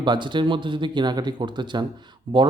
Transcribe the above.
বাজেটের মধ্যে যদি কেনাকাটি করতে চান, বড়।